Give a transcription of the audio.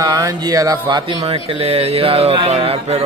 Angie, a la Fátima que le he llegado a pagar, pero.